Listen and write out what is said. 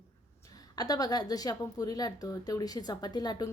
आता बघा, जशी आपण पुरी लाटतो तेवढीशी चपाती लाटून.